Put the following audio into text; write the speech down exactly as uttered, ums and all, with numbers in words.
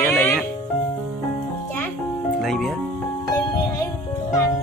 លេង ចា លេងវា លេងវាអី។